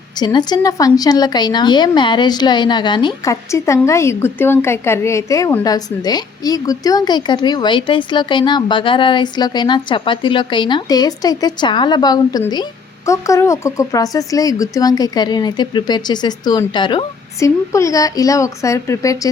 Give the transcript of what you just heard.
చిన్న చిన్న ఫంక్షన్లకైనా ఏ మ్యారేజ్లో అయినా కానీ ఖచ్చితంగా ఈ గుత్తి వంకాయ కర్రీ అయితే ఉండాల్సిందే. ఈ గుత్తి వంకాయ కర్రీ వైట్ రైస్లోకైనా, బగారా రైస్లోకైనా, చపాతీలోకైనా టేస్ట్ అయితే చాలా బాగుంటుంది. ఒక్కొక్కరు ఒక్కొక్క ప్రాసెస్లో ఈ గుత్తి వంకాయ కర్రీని అయితే ప్రిపేర్ చేసేస్తూ ఉంటారు. సింపుల్గా ఇలా ఒకసారి ప్రిపేర్.